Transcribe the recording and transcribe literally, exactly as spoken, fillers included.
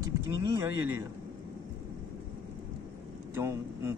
Aqui pequenininho, olha ali, ó. Tem um, um